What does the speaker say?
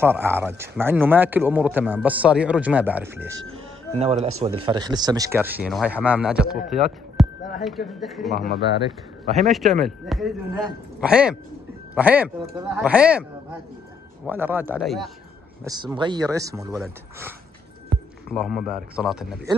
صار أعرج، مع انه ماكل اموره تمام، بس صار يعرج ما بعرف ليش. النور الأسود الفرخ لسه مش كارشين، وهي حمامنا اجت وطيت. اللهم بارك. رحيم ايش تعمل؟ رحيم رحيم رحيم، ولا راد علي، بس مغير اسمه الولد. اللهم بارك، صلاة النبي.